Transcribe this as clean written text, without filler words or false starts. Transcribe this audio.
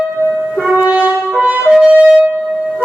(no speech)